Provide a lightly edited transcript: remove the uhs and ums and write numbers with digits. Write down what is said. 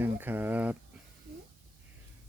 ยังครับ